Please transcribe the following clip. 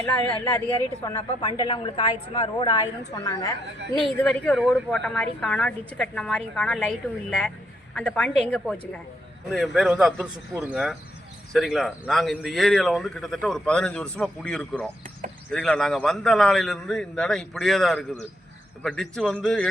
எல்லா அதிகாரிகிட்ட சொன்னப்போ பண்டெல்லாம் உங்களுக்கு ஆயிடுச்சுமா, ரோடு ஆயிரும்னு சொன்னாங்க. இன்னும் இது வரைக்கும் ரோடு போட்ட மாதிரி காணோம், டிச்சு கட்டின மாதிரி காணோம், லைட்டும் இல்லை. அந்த பண்டு எங்கே போச்சுங்க? வந்து என் பேர் வந்து அப்துல் சுக்கூருங்க. சரிங்களா? நாங்கள் இந்த ஏரியாவில் வந்து கிட்டத்தட்ட ஒரு 15 வருஷமாக குடியிருக்கிறோம். சரிங்களா? நாங்கள் வந்த நாளையிலேருந்து இந்த இடம் இப்படியே தான் இருக்குது. இப்போ டிச்சு வந்து